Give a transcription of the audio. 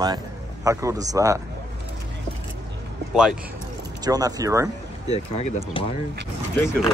Mate, how cool is that? Blake, do you want that for your room? Yeah, can I get that for my room? Jenkins.